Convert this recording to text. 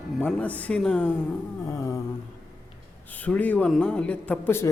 ಮನಸ್ಸಿನ ಸುಳಿವನ್ನು ಅಲ್ಲಿ ತಪ್ಪಿಸ್ಬೇಕು.